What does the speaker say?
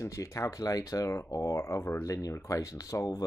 Into your calculator or other linear equation solver.